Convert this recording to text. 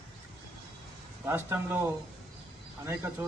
రాష్ట్రంలో అనేక చోట్ల.